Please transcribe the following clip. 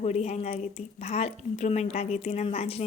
ಗುಡಿ ಹೆಂಗಾಗೈತಿ, ಭಾಳ ಇಂಪ್ರೂವ್ಮೆಂಟ್ ಆಗೈತಿ ನಮ್ಮ ಆಂಜನೇಯ.